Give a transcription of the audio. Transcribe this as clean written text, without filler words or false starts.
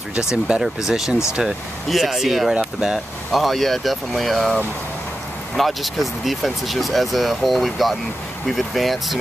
Were just in better positions to succeed right off the bat. Yeah, definitely. Not just because the defense is just as a whole, we've advanced.